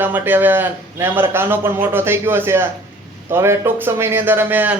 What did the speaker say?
માટે હવે ને અમારા કાનો પણ મોટો થઈ ગયો છે. તો હવે ટૂંક સમયની અંદર અમે.